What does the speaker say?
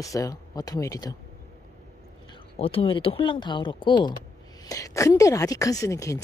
얼었어요. 어토메리도 홀랑 다 얼었고. 근데 라디칸스는 괜찮아.